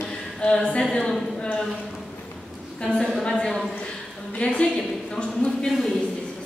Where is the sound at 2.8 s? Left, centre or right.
Centre.